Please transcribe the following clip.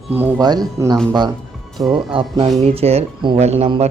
Mobile number. তো আপনার নিজের মোবাইল নাম্বার।